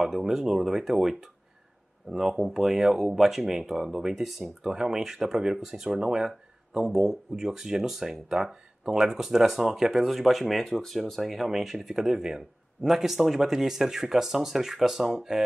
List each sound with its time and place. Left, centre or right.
0.0 s speech: centre